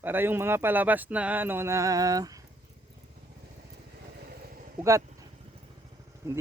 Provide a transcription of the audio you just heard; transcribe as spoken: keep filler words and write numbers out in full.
Para yung mga palabas na ano na ugat. Hindi.